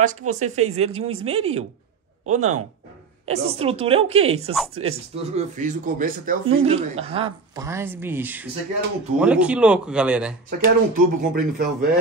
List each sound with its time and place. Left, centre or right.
0.3 s speech: right; by 10.3 s centre
10.6 s speech: right